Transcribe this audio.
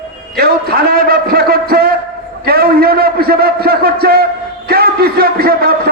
কেউ থানায় ব্যবসা করছে, কেউ ইউএনও অফিসে ব্যবসা করছে, কেউ ডিসি অফিসে ব্যবসা।